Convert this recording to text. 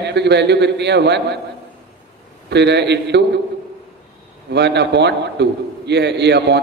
की वैल्यू कितनी है 1, फिर है इंटू 1/2, ये है a upon.